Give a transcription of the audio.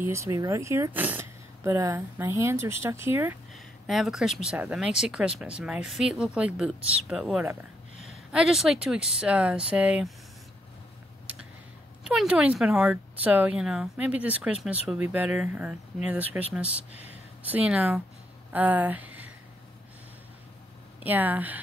Used to be right here, but my hands are stuck here. I have a Christmas hat that makes it Christmas, and my feet look like boots, but whatever. I just like to say 2020's been hard, so, you know, maybe this Christmas will be better, or near this Christmas. So, you know, yeah.